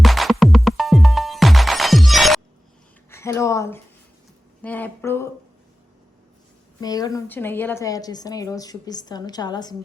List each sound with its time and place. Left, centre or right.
0.0 s music: centre
3.1 s speech: centre
6.7 s a woman's voice: centre